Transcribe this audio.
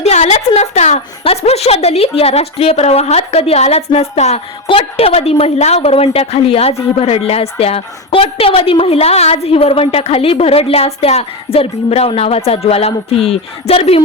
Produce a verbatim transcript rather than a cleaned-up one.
कधी आलाच नसता. अस्पृश्य दलित या राष्ट्रीय प्रवाहात कधी आलाच नसता. कोट्यवधी महिला वरवंट्याखाली आजही भरडल्या असत्या. कोट्यवधी महिला आजही वरवंट्याखाली भरडल्या असत्या, जर भीमराव नावाचा ज्वालामुखी, जर भीम.